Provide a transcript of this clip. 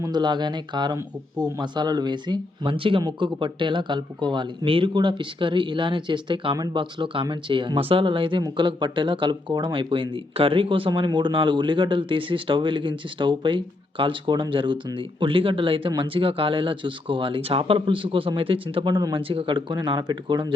ముందు లాగానే కారం, ఉప్పు, మసాలాలు వేసి మంచిగా ముక్కకు పట్టేలా కలుపుకోవాలి. మీరు కూడా ఫిష్ కర్రీ ఇలానే చేస్తే కామెంట్ బాక్స్లో కామెంట్ చేయండి. మసాలాలు అయితే ముక్కలకు పట్టేలా కలుపుకోవడం అయిపోయింది. కర్రీ కోసమని 3-4 ఉల్లిగడ్డలు తీసి స్టవ్ వెలిగించి స్టవ్ పై కాల్చుకోవడం జరుగుతుంది. ఉల్లిగడ్డలు అయితే మంచిగా కాలేలా చూసుకోవాలి. చేపల పులుసు కోసం అయితే చింతపండును మంచిగా కడుక్కొని నానబెట్టుకోవడం.